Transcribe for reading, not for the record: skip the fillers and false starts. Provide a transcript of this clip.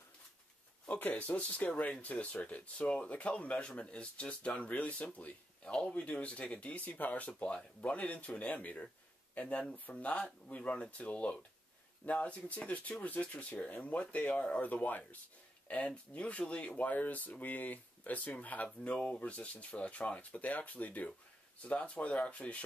Okay, so let's just get right into the circuit. So the Kelvin measurement is just done really simply. All we do is we take a DC power supply, run it into an ammeter, and then from that we run it to the load. Now, as you can see, there's two resistors here, and what they are are the wires. And usually wires we assume have no resistance for electronics, but they actually do. So that's why they're actually